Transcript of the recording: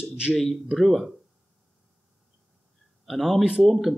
G. Brewer. An army form.